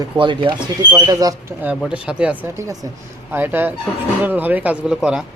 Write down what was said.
Quality city quality just বোর্ডের সাথে আছে, ঠিক আছে। আর এটা খুব সুন্দরভাবে কাজগুলো করা।